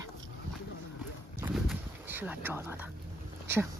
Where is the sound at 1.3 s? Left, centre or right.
Centre.